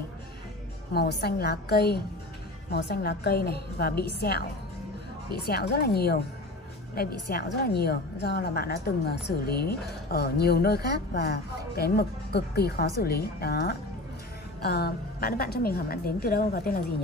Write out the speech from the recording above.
Màu xanh lá cây, màu xanh lá cây này, và bị sẹo rất là nhiều. Đây, bị sẹo rất là nhiều do là bạn đã từng xử lý ở nhiều nơi khác và cái mực cực kỳ khó xử lý. Đó. Bạn cho mình hỏi bạn đến từ đâu và tên là gì nhỉ?